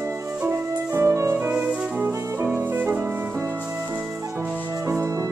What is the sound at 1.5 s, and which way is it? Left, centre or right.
Music, centre.